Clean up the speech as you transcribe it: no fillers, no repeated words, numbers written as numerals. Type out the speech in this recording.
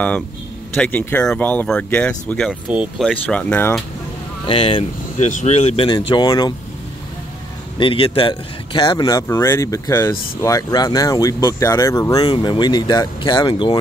Taking care of all of our guests. We got a full place right now and just really been enjoying them. Need to get that cabin up and ready because like right now we booked out every room and we need that cabin going.